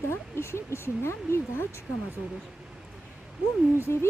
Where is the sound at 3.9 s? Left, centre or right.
Left.